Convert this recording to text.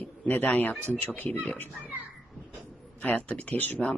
Neden yaptığını çok iyi biliyorum. Hayatta bir tecrübem.